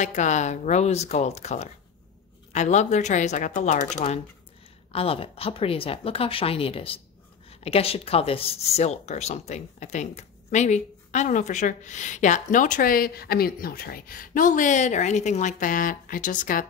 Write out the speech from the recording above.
Like a rose gold color. I love their trays. I got the large one. I love it. How pretty is that? Look how shiny it is. I guess you'd call this silk or something, I think. Maybe. I don't know for sure. Yeah, no tray. I mean, no tray. No lid or anything like that. I just got